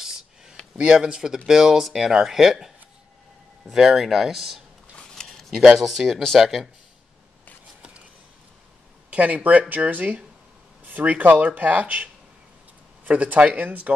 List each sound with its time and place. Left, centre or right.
0.7 s speech: centre
3.7 s speech: centre
5.1 s speech: centre
9.1 s speech: right